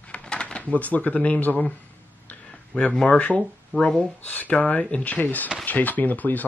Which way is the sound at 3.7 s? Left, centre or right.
Left.